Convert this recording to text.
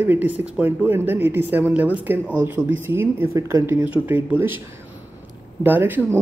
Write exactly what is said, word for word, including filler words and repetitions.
eighty-six point two, and then eighty-seven levels can also be seen if it continues to trade bullish. Directional.